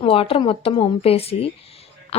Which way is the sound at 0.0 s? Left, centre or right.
Left.